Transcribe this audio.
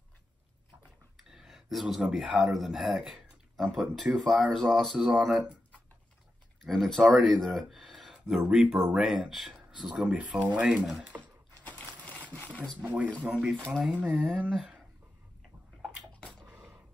This one's going to be hotter than heck. I'm putting 2 fire sauces on it. And it's already the Reaper Ranch. So it's going to be flaming. This boy is going to be flaming.